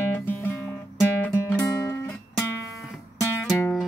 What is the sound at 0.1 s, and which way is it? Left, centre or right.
Music, left.